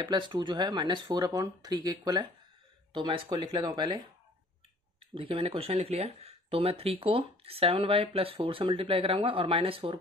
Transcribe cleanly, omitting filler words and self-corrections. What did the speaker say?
Plus 2 जो है -4/3 के इक्वल है। तो मैं इसको लिख लेता हूँ पहले। देखिए मैंने क्वेश्चन लिख लिया है। तो मैं 3 को 7y plus 4 से मल्टीप्लाई कराऊंगा और -4।